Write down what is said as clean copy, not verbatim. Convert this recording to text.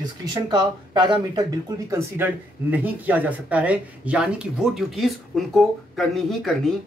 Discretion का parameter बिल्कुल भी कंसीडर्ड नहीं किया जा सकता है, यानी कि वो ड्यूटीज उनको करनी ही करनी।